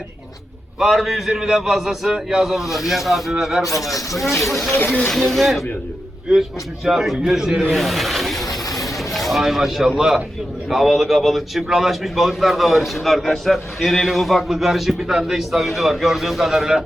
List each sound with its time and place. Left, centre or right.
0.8 s a man's voice: centre
4.7 s speech: left
5.0 s a man's voice: centre
8.4 s a sound: left
9.1 s a man's voice: centre